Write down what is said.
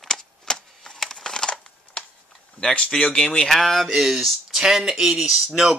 Next video game we have is 1080 Snow.